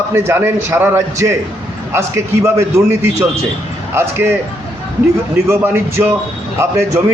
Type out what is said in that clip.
আপনি জানেন সারা রাজ্যে আজকে কিভাবে দুর্নীতি চলছে। আজকে নিগো বাণিজ্য, আপনি জমি।